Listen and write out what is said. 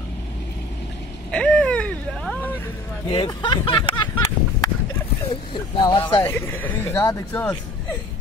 না, বাচ্চা তুই যা দেখছস।